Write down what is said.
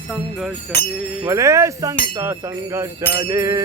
संघर्षने. भले संत संघर्षने.